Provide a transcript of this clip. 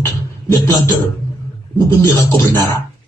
Les planteurs. Nous pouvons.